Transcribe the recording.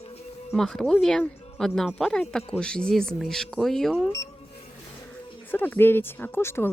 Махрові одна пара також зі знижкою 49, а коштували.